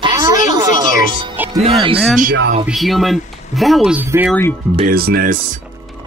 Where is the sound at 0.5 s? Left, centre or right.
Centre.